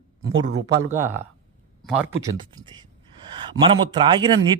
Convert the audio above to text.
మూడు రూపాలుగా మార్పు చెందుతుంది. మనము త్రాగిన నీటి.